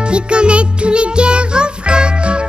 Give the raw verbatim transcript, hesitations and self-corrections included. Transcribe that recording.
Il connaît tous les guerres refrains.